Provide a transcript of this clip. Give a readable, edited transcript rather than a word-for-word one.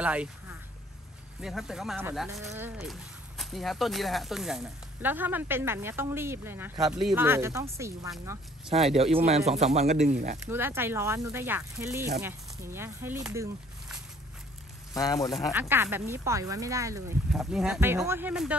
อะไร ค่ะ เนี่ยครับแต่ก็มาหมดแล้ว เลย นี่ฮะต้นนี้นะฮะต้นใหญ่หน่อย แล้วถ้ามันเป็นแบบนี้ต้องรีบเลยนะ ครับรีบเลย เราอาจจะต้อง4 วันเนาะ ใช่เดี๋ยวอีกประมาณ2-3 วันก็ดึงอีกแล้ว หนูได้ใจร้อนหนูได้อยากให้รีบไงอย่างเงี้ยให้รีบดึง มาหมดแล้วฮะ อากาศแบบนี้ปล่อยไว้ไม่ได้เลย ครับนี่ฮะ ไปโอ้ยให้มันเดิน